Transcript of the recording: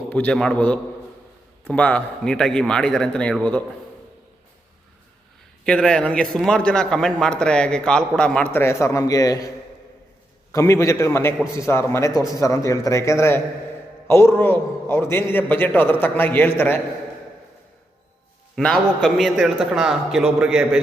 ಪೂಜೆ ಮಾಡ್ಬೋದು. ತುಂಬ ನೀಟಾಗಿ ಮಾಡಿದ್ದಾರೆ ಅಂತಲೇ ಹೇಳ್ಬೋದು. ಏಕೆಂದರೆ ನನಗೆ ಸುಮಾರು ಜನ ಕಮೆಂಟ್ ಮಾಡ್ತಾರೆ, ಹಾಗೆ ಕಾಲ್ ಕೂಡ ಮಾಡ್ತಾರೆ, ಸರ್ ನಮಗೆ ಕಮ್ಮಿ ಬಜೆಟಲ್ಲಿ ಮನೆ ಕೊಡಿಸಿ ಸರ್, ಮನೆ ತೋರಿಸಿ ಸರ್ ಅಂತ ಹೇಳ್ತಾರೆ. ಯಾಕೆಂದರೆ ಅವರು ಅವ್ರದ್ದೇನಿದೆ ಬಜೆಟು ಅದ್ರ ತಕ್ಕನಾಗಿ ಹೇಳ್ತಾರೆ. ನಾವು ಕಮ್ಮಿ ಅಂತ ಹೇಳಿದ ತಕ್ಷಣ ಕೆಲವೊಬ್ಬರಿಗೆ.